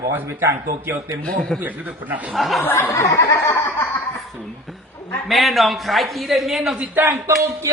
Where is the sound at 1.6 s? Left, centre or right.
Right.